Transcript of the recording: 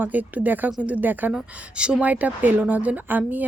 আমাকে একটু দেখাও, কিন্তু দেখানোর সময়টা পেলো না। ওর জন্য আমি।